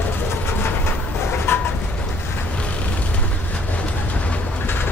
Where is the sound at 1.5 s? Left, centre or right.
Left.